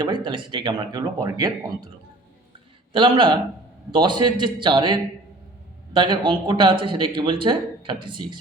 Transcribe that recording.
পারি, তাহলে সেটাকে আমরা কী বলবো? বর্গের অন্তরক। তাহলে আমরা 10-এর যে 4-এর দাগের অঙ্কটা আছে সেটা কি বলছে? 36।